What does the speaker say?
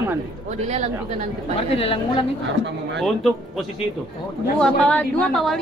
Oh, dilelang juga nanti Pak. Berarti lelang ulang itu. Untuk posisi itu. Dua Pak Wali.